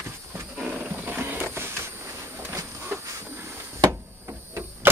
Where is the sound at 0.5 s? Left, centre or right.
Right.